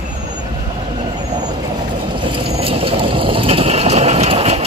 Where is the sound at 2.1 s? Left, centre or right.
Right.